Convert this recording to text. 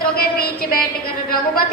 के बीच बैठकर रघुपति।